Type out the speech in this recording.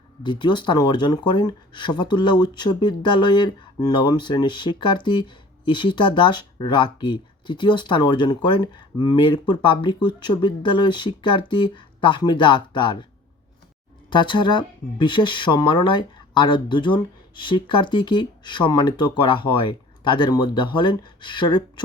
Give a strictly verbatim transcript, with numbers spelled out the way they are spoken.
দ্বিতীয় স্থান অর্জন করেন শফাতুল্লাহ উচ্চ বিদ্যালয়ের নবম শ্রেণীর শিক্ষার্থী ঈশিতা দাস রাকি। তৃতীয় স্থান অর্জন করেন মিরপুর পাবলিক উচ্চ বিদ্যালয়ের শিক্ষার্থী তাহমিদা আক্তার। তাছাড়া বিশেষ সম্মাননায় আরও দুজন শিক্ষার্থীকে সম্মানিত করা হয়। তাদের মধ্যে হলেন শরীফ।